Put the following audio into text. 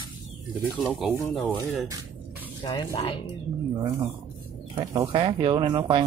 Thì biết cái lỗ cũ nó đâu rồi đây. Trời em đại. Rồi, phát lỗ khác vô nên nó khoan.